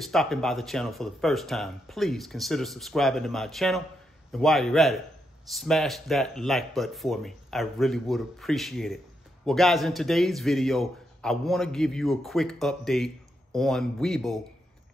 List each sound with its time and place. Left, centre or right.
0.0 s a man's voice: centre